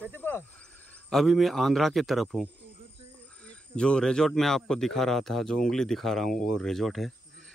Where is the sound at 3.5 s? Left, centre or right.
Centre.